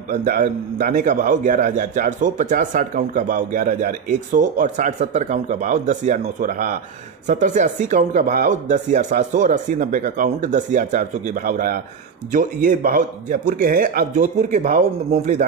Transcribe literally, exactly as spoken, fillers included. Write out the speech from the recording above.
दा, दाने का भाव ग्यारह हजार चार सौ, पचास साठ काउंट का भाव ग्यारह हजार एक सौ और साठ सत्तर काउंट का भाव दस हजार नौ सौ रहा। सत्तर से अस्सी काउंट का भाव दस हजार सात सौ और अस्सी नब्बे का काउंट दस हजार चार सौ के भाव रहा। जो ये भाव जयपुर के हैं। अब जोधपुर के भाव मूंगफली।